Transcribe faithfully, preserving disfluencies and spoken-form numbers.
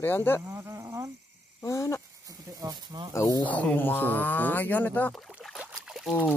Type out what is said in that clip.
Rian teh. Mana? Uh, lumayan eta. Oh.